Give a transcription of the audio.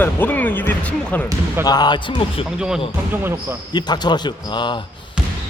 모든 이들이 침묵하는. 침묵하죠. 아, 침묵 슛. 황종원 효과. 입 닥쳐라 슛. 아.